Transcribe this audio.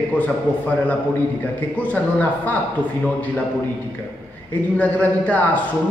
Che cosa può fare la politica? Che cosa non ha fatto fino ad oggi la politica? È di una gravità assoluta.